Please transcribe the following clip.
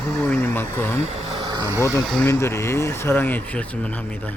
후보인 만큼 모든 국민들이 사랑해 주셨으면 합니다.